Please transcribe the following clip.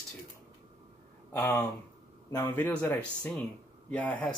To. Now in videos that I've seen, yeah, it has